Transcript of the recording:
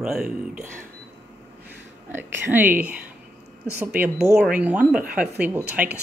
Road. Okay, this will be a boring one, but hopefully will take us